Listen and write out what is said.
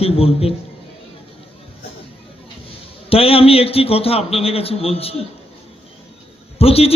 বলবেন। তাই আমি একটি কথা আপনাদের কাছে বলছি, প্রতিটি।